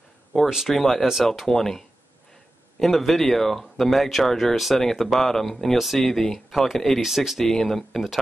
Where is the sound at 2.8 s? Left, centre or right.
Centre.